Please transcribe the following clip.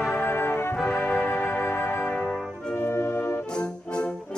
(no speech)